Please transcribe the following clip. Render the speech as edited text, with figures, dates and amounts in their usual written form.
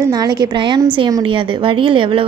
நாளைக்கு பிரயாணம் செய்ய முடியாது. வழியில் எவ்வளவு